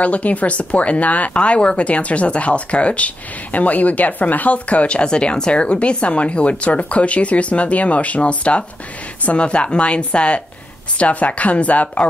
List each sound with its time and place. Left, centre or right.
0.0 s speech: left